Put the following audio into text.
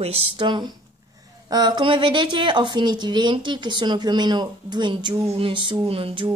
Questo. Come vedete ho finito i denti, che sono più o meno due in giù, uno in su, uno in giù.